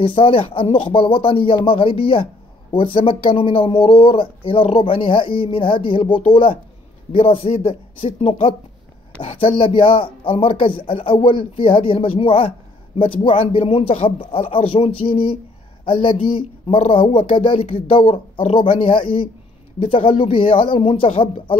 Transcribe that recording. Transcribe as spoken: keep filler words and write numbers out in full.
لصالح النخبة الوطنية المغربية، وتمكنوا من المرور إلى الربع نهائي من هذه البطولة برصيد ست نقط احتل بها المركز الأول في هذه المجموعة، متبوعا بالمنتخب الأرجنتيني الذي مر هو كذلك للدور الربع نهائي بتغلبه على المنتخب.